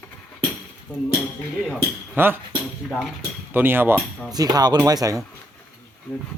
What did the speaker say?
เพิ่นเอาสีนี้ครับ ฮะ เอาสีดำ ตัวนี้ครับบ่ ครับ สีขาวเพิ่นไว้ใส่ เนี่ย